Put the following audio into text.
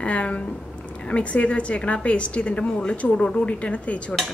Mix ചെയ്ത് വെച്ചേക്കണ ആ paste ഇതിന്റെ മുകളിൽ ചൂടോട് കൂടിയിട്ട് തന്നെ തേച്ച് കൊടുക്കണം.